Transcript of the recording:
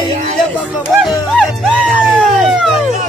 Llapanpa.